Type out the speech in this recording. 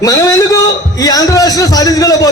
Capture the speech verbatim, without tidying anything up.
మనం ఎందుకు ఈ ఆంధ్ర రాష్ట్రంలో సాధించుకోలేకపోతున్నాం?